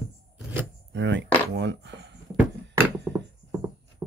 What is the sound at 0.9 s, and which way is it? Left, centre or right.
Speech, right.